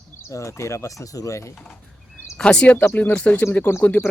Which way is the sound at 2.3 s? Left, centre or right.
Centre.